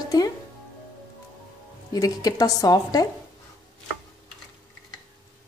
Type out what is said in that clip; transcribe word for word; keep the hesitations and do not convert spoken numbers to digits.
करते हैं। ये देखिए कितना सॉफ्ट है।